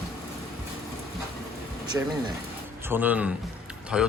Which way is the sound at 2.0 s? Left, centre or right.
Centre.